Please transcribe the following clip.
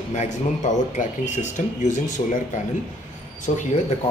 Maximum power tracking system using solar panel. So here the